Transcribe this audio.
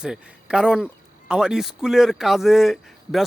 কারণ আমার স্কুলের কাজে।